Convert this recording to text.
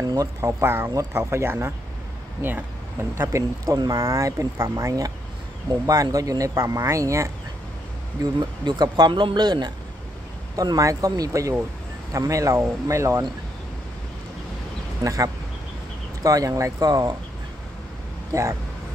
งดเผาป่างดเผาขยะนะ เนี่ยเหมือนถ้าเป็นต้นไม้เป็นป่าไม้เงี้ย หมู่บ้านก็อยู่ในป่าไม้อย่างเงี้ย อยู่กับความร่มรื่นอ่ะ ต้นไม้ก็มีประโยชน์ทำให้เราไม่ร้อน นะครับ ก็อย่างไรก็ อยาก